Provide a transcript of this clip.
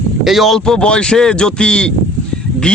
এই অল্প বয়সে জ্যোতি।